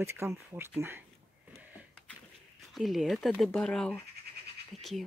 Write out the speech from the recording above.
Комфортно. Или это Де Барао. Такие.